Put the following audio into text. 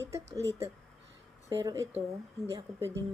Litek-litek. Pero ito, hindi ako pwedeng.